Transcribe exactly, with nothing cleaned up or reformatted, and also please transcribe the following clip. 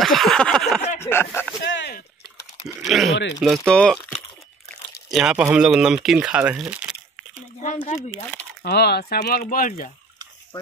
दोस्तों यहाँ पर हम लोग नमकीन खा रहे हैं। हाँ सामक बढ़ जा।